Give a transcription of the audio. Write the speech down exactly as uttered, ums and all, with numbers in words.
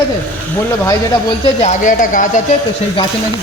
আছে, বললো ভাই যেটা বলছে যে আগে একটা গাছ আছে, তো সেই গাছে নাকি।